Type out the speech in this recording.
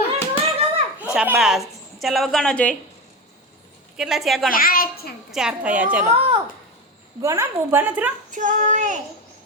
શાબાશ. ચલો, હવે ગણો જોઈ, કેટલા છે આ? ગણો. ચાર થયા. ચલો, ગણો, ઊભા નથી રહો.